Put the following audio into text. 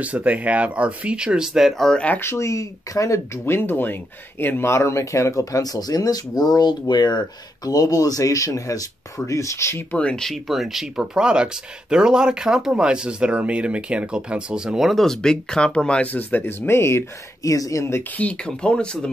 That they have are features that are actually kind of dwindling in modern mechanical pencils. In this world where globalization has produced cheaper and cheaper and cheaper products, there are a lot of compromises that are made in mechanical pencils. And one of those big compromises that is made is in the key components of the